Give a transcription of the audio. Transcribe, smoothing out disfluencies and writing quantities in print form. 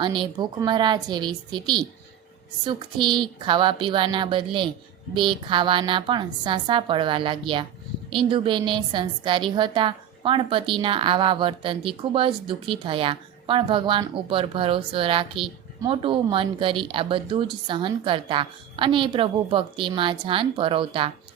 અને ભૂખમરા જેવી સ્થિતિ. સુખથી ખાવા પીવાના બદલે બે ખાવાના પણ સાંસા પડવા લાગ્યા. ઇન્દુબેને સંસ્કારી હતા, પણ પતિના આવા વર્તનથી ખૂબ જ દુઃખી થયા. પણ ભગવાન ઉપર ભરોસો રાખી મોટું મન કરી આ બધું જ સહન કરતા અને પ્રભુ ભક્તિમાં જાન પરોવતા.